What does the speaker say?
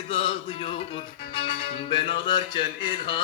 Dağılıyor. Ben ağlarken.